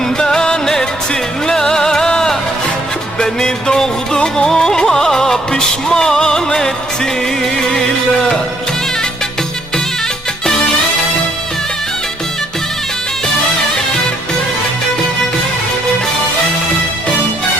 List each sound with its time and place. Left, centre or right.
0.2 s music: left